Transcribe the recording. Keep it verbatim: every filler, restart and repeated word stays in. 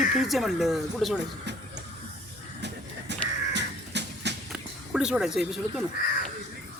फ्रीच आहे म्हणलं, कुठे सोडायचं, कुठे सोडायचं? मी सोडतो ना.